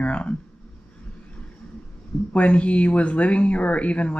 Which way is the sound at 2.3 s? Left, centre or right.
Left.